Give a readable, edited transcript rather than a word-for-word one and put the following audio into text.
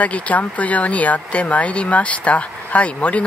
キャンプ場にやってまいりました。はい、森の。